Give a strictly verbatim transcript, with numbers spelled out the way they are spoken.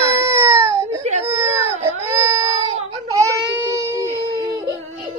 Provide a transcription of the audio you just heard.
তুমি দেখো না, আমার।